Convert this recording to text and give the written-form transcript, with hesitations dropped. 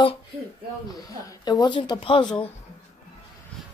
It wasn't the puzzle.